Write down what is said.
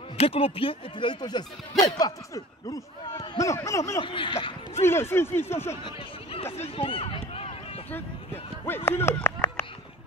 Bien que le pied et tu réalises ton geste. Mais pas, fixe-le, le rouge. Maintenant, maintenant, maintenant. Là. Suis-le, suis, suis, suis, enchaîne. Casse jusqu'au rouge. Ça fait bien. Oui, suis-le.